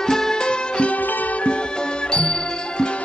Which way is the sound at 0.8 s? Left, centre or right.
Left.